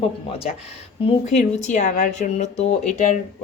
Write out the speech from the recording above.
মজা। মুখে রুচি আনার জন্য তো এটার।